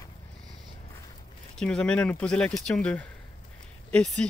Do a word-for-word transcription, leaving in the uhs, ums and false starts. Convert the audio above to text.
Qui nous amène à nous poser la question de « et si ?»